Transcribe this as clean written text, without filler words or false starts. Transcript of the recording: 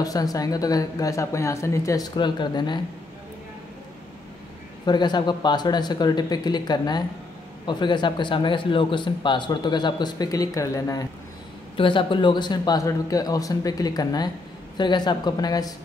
Option आएंगे। तो guys आपको यहाँ से नीचे स्क्रॉल कर देना है। फिर गाइस आपका password and security पे क्लिक करना है और फिर गाइस आपके सामने guys location password, तो गाइस आपको उस पर क्लिक कर लेना है। तो गाइस आपको लोकेशन पासवर्ड के ऑप्शन पे क्लिक करना है। फिर गाइस आपको अपना गाइस।